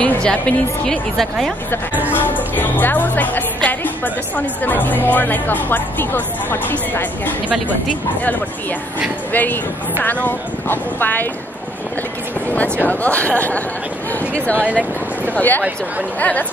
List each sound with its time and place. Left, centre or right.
0.0 s a woman's voice: centre
2.1 s speech: left
9.3 s speech: left
12.5 s a woman's voice: centre
14.7 s speech: centre
15.3 s speech: left